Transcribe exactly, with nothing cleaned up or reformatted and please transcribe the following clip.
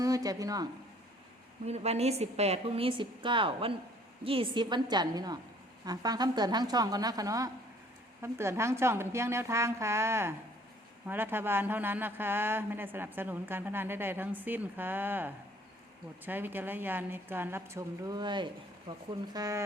อจ้ะพี่น้อง มีวันนี้สิบแปดพรุ่งนี้สิบเก้าวันยี่สิบวันจันทร์พี่น้องอ่ะฟังคำเตือนทั้งช่องก่อนนะคะเนาะ คำเตือนทั้งช่องเป็นเพียงแนวทางค่ะ หวยรัฐบาลเท่านั้นนะคะ ไม่ได้สนับสนุนการพนันใดๆทั้งสิ้นค่ะ โปรดใช้วิจารณญาณในการรับชมด้วย ขอบคุณค่ะ